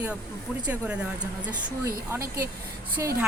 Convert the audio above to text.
পরিচয় করে দেওয়ার জন্য যে সুই অনেকে সেই।